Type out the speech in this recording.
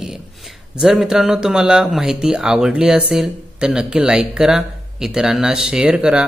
जर मित्रांनो तुम्हाला माहिती आवडली असेल तर नक्की लाईक करा, इतरांना शेअर करा.